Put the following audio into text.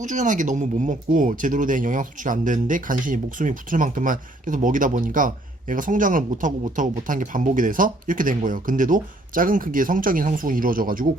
꾸준하게 너무 못 먹고 제대로 된 영양 섭취가 안 되는데 간신히 목숨이 붙을 만큼만 계속 먹이다 보니까 얘가 성장을 못하고 못하고 못한 게 반복이 돼서 이렇게 된 거예요. 근데도 작은 크기의 성적인 성숙이 이루어져 가지고.